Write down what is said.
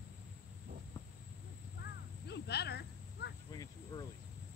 Doing better. Swinging too early.